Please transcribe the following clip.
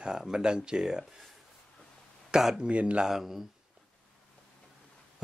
ថាមិនដឹងជាកើតមានឡើង។